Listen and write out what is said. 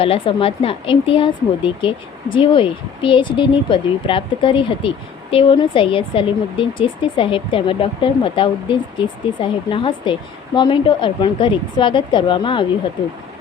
વાલા સમાજના ઇમ્તિયાઝ મોદી કે જેઓએ પીએચડીની પદવી પ્રાપ્ત કરી હતી, તેઓનું સૈયદ સલીમુદ્દીન ચિશ્તી સાહેબ તેમજ ડૉક્ટર મતાઉદ્દીન ચિશ્તી સાહેબના હસ્તે મોમેન્ટો અર્પણ કરી સ્વાગત કરવામાં આવ્યું હતું.